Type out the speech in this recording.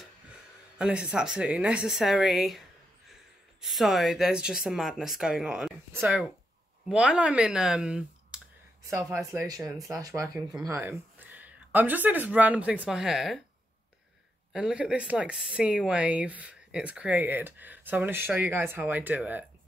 Unless it's absolutely necessary. So there's just a madness going on. So while I'm in self-isolation slash working from home, I'm just doing this random thing to my hair. And look at this like sea wave it's created. So I'm going to show you guys how I do it.